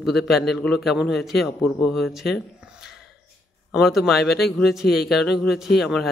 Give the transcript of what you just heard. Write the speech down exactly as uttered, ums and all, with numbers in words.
প্যান্ডেলগুলো কেমন হয়েছে, অপূর্ব হয়েছে। আমরা তো মাই বেটাই ঘুরেছি, এই কারণে ঘুরেছি। আমার।